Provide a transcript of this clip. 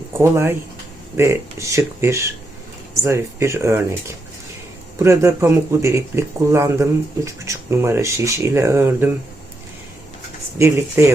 Kolay ve şık bir, zarif bir örnek. Burada pamuklu bir iplik kullandım. 3,5 numara şiş ile ördüm. Birlikte.